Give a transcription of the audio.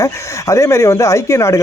அதே மாதிரி வந்து ஐக்கிய நாடுகள்.